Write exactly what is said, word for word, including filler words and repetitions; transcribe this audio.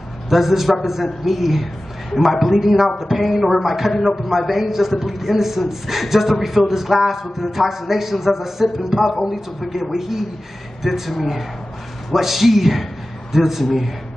Does this represent me? Am I bleeding out the pain, or am I cutting open my veins just to bleed innocence, just to refill this glass with the intoxications as I sip and puff, only to forget what he did to me, what she did to me?